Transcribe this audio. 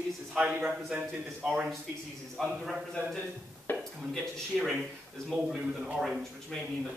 Is highly represented, this orange species is underrepresented. And when you get to shearing, there's more blue than orange, which may mean that